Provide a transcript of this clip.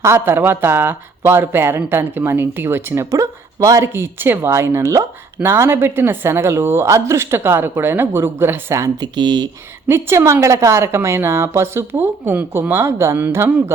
ఆ తర్వాత వారు పేరంటానికి మన ఇంటికి వచ్చినప్పుడు వారికి ఇచ్చే వాయినంలో నానబెట్టిన శనగలు అదృష్టకారకుడైన గురుగ్రహ శాంతికి, నిత్యమంగళకారకమైన పసుపు, కుంకుమ, గంధం,